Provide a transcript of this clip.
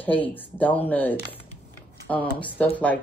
Cakes, donuts, stuff like